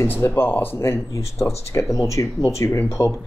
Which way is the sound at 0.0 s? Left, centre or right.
Left.